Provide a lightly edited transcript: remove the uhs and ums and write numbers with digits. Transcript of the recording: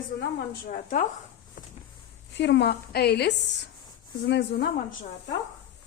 Знизу на манжетах. Фірма Ейліс. Знизу на манжетах.